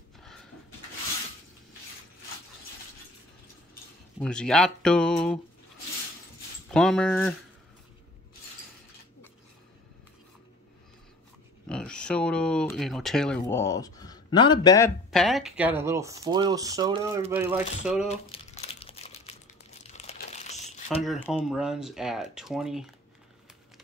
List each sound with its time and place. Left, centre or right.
0.2 s pant: centre
4.2 s speech: centre
6.7 s speech: centre
11.7 s speech: centre
15.0 s speech: centre
18.0 s crumpling: left
21.0 s speech: centre